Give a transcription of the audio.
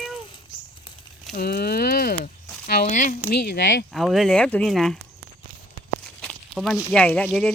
เออ เอาไง มีดอยู่ไหน เอาเลยแล้วตัวนี้นะ เพราะมันใหญ่แล้ว เดี๋ยว